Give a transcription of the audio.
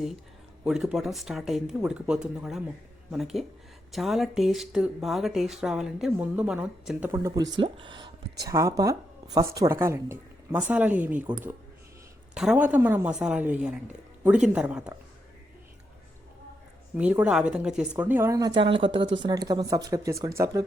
ఉడికిపోవడం start అయింది. ఉడికిపోతుంది కూడా మనకి చాలా టేస్ట్, బాగా టేస్ట్ రావాలంటే ముందు మనం చింతపండు పులుసులో చేప ఫస్ట్ ఉడకాలండి. మసాలాలు ఏమి వేయకూడదు. తర్వాత మనం మసాలాలు వేయాలండి ఉడికిన తర్వాత. మీరు కూడా ఆ విధంగా చేసుకోండి. ఎవరైనా నా ఛానల్ కొత్తగా చూస్తున్నట్లయితే సబ్స్క్రైబ్ చేసుకోండి. సబ్స్క్రైబ్.